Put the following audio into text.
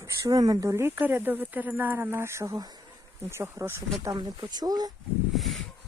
Пішли ми до лікаря, до ветеринара нашого. Нічого хорошого ми там не почули.